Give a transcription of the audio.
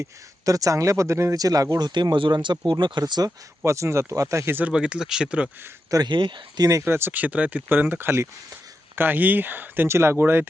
तर चांगल्या पद्धतीने त्याची लागवड होते, मजुरांचा पूर्ण खर्च वाचून जातो. आता हे जर बघितलं क्षेत्र तर हे 3 एकराचं क्षेत्र आहे, तिथपर्यंत खाली काही त्यांची लागवड आहे.